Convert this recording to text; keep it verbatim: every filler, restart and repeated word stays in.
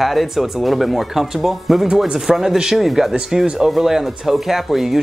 Padded, so it's a little bit more comfortable. Moving towards the front of the shoe, you've got this fuse overlay on the toe cap where you usually